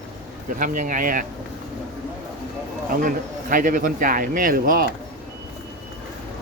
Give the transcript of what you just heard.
จะทำยังไงอ่ะ เอาเงินใครจะเป็นคนจ่ายแม่หรือพ่อ?